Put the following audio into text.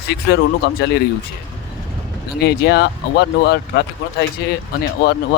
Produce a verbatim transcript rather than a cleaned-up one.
Six way રોડનું કામ ચાલી રહ્યું છે અને જ્યાં અવારનવાર ટ્રાફિક પણ થાય છે અને અવારનવાર.